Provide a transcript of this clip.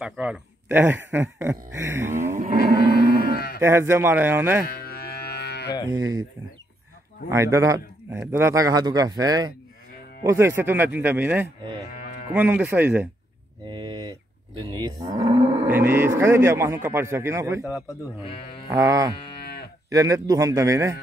Tá caro. Terra de Zé Maranhão, né? É. Eita. Aí, Dada tá agarrado no café. Você é teu netinho também, né? É. Como é o nome desse aí, Zé? É. Benício. Benício. Cadê ele? Mas nunca apareceu aqui, não foi? Tá lá pra do Ramo. Ah. Ele é neto do Ramo também, né?